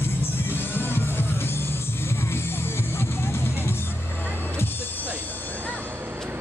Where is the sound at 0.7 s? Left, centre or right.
Left.